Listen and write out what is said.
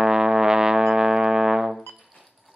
(no speech)